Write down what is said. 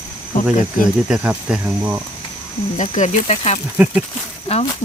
เขาก็อยากเกิดอยู่แต่ครับ แต่หางบ่ จะเกิดอยู่แต่ครับ เอา